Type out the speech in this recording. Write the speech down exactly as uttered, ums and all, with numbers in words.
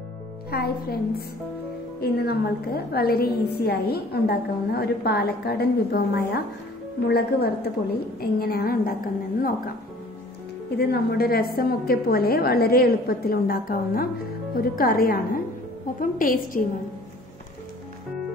Hi friends, ഇന്ന് നമ്മൾക്ക് വളരെ ഈസിയായി ഉണ്ടാക്കാവുന്ന ഒരു പാലക്കാടൻ വിഭവമായ മുളക് വറുത്ത പുളി എങ്ങനെയാണ് ഉണ്ടാക്കുന്നതെന്ന് നോക്കാം. ഇത് നമ്മുടെ രസമൊക്കെ പോലെ വളരെ എളുപ്പത്തിൽ ഉണ്ടാക്കാവുന്ന ഒരു കറിയാണ്, ഒപ്പം ടേസ്റ്റിയുമാണ്.